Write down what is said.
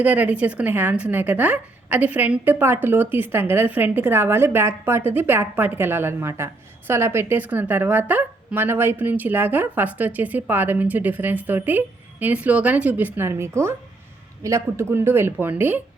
Ready చేసుకున్న hands ఉన్నాయి కదా, అది ఫ్రంట్ పార్ట్లో తీస్తాం కదా, అది ఫ్రంట్కి రావాలి, బ్యాక్ పార్ట్ది బ్యాక్ పార్ట్కి వెళ్ళాలన్నమాట. సో అలా పెట్టేసుకున్న తర్వాత మన వైపు నుంచి ఇలాగా ఫస్ట్ వచ్చేసి పాదం ఇంచు డిఫరెన్స్ తోటి నేను స్లోగానే చూపిస్తున్నాను మీకు. ఇలా కుట్టుకుంటూ వెళ్ళిపోండి.